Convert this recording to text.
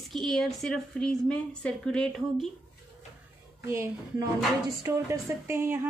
इसकी एयर सिर्फ फ्रीज में सर्कुलेट होगी। ये non veg store कर सकते हैं यहाँ।